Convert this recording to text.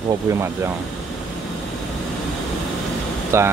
朋友们这样。在。